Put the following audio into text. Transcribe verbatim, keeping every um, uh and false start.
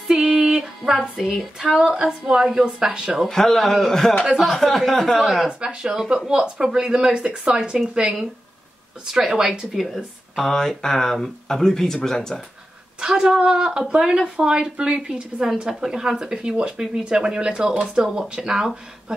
C. Radzi, tell us why you're special. Hello. I mean, there's lots of reasons why you're special, but what's probably the most exciting thing straight away to viewers? I am a Blue Peter presenter. Ta-da! A bona fide Blue Peter presenter. Put your hands up if you watched Blue Peter when you were little or still watch it now. By